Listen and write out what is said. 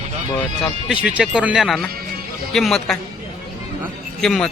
बर, चाल. पिशवी चेक करून देणार ना? किंमत काय? किंमत?